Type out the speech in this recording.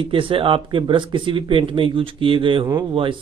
तरीके से आपके ब्रश किसी भी पेंट में यूज किए गए हों वह।